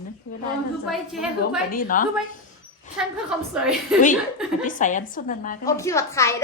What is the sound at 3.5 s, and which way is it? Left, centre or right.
Speech, centre.